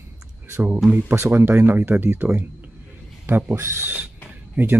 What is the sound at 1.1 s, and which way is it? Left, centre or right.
Speech, right.